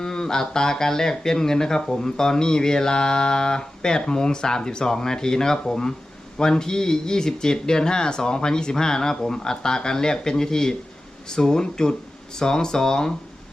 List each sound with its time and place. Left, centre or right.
0.0 s speech: centre